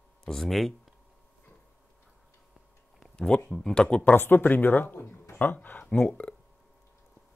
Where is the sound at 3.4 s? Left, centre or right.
Centre.